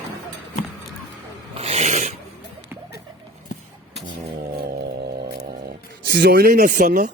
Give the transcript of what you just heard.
Siz oynayın aslanla.